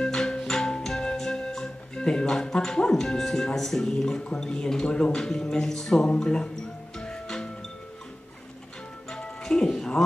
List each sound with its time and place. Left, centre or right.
0.0 s music: centre
4.4 s speech: centre
7.0 s music: centre
9.1 s music: centre